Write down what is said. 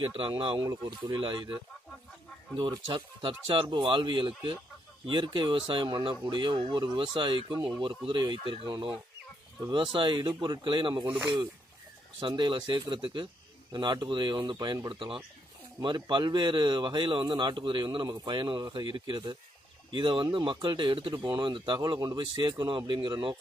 கட்டுறாங்கன்னா அவங்களுக்கு ஒரு தொழிலாகுது. இந்த ஒரு தற்சார்பு வாழ்வியலுக்கு இயற்கை விவசாயம் பண்ணக்கூடிய ஒவ்வொரு விவசாயிக்கும் ஒவ்வொரு குதிரை வைத்திருக்கணும். விவசாய இடுபொருட்களை நம்ம கொண்டு போய் சந்தையில் சேர்க்கறதுக்கு இந்த நாட்டுக்குதிரையை வந்து பயன்படுத்தலாம். இது மாதிரி பல்வேறு வகையில் வந்து நாட்டுக்குதிரை வந்து நமக்கு பயனாக இருக்கிறது. இதை வந்து மக்கள்கிட்ட எடுத்துகிட்டு போகணும், இந்த தகவலை கொண்டு போய் சேர்க்கணும் அப்படிங்கிற நோக்கம்.